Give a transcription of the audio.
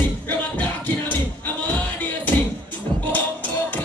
Rum a talking at me. I'm a audience.